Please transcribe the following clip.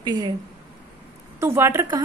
पे है। तो वाटर कहाँ